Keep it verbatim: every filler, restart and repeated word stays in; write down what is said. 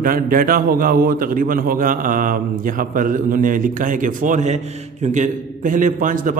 Data होगा वो तकरीबन होगा, यहाँ पर उन्होंने लिखा है कि फोर है, क्योंकि पहले पांच दफ़ा।